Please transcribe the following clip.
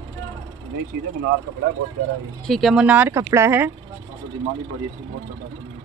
नई चीज़ है, मुनार कपड़ा है, बहुत प्यारा है। ठीक है, मुनार कपड़ा है। डिमांड भी बड़ी है, बहुत ज़्यादा।